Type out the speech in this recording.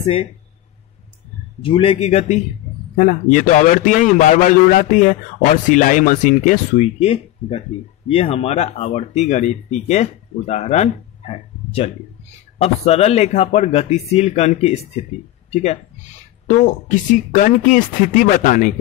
से झूले की गति, है ना, ये तो आवर्ती है ही, बार बार दोहराती है, और सिलाई मशीन के सुई की गति, ये हमारा आवर्ती गति के उदाहरण है। चलिए अब सरल रेखा पर गतिशील कण की स्थिति, ठीक है, तो किसी कण की स्थिति बताने के